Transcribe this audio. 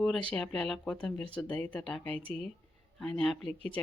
अशी आपल्याला कोथिंबीरसुद्धा इथं टाकायची आणि आपली खिचडी.